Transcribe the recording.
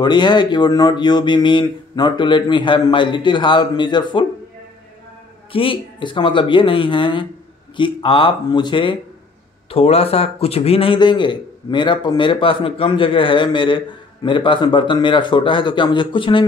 थोड़ी है कि would not you be mean not to let me have my little half measure full, कि इसका मतलब ये नहीं है कि आप मुझे थोड़ा सा कुछ भी नहीं देंगे। मेरे पास में कम जगह है, मेरे पास में बर्तन मेरा छोटा है, तो क्या मुझे कुछ नहीं।